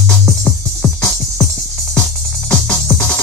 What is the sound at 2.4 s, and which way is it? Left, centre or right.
Music, centre.